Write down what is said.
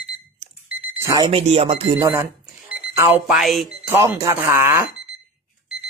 ใช้ไม่ดีเอามาคืนเท่านั้น เอาไปท่องคาถา